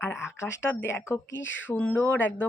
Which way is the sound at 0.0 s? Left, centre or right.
Left.